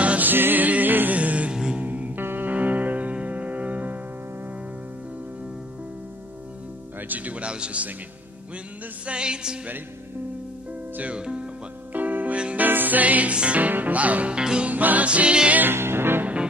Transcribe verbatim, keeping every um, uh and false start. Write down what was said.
Marching in. All right, you do what I was just singing. When the saints, Ready? Two, one. When the saints Loud. Go marching in.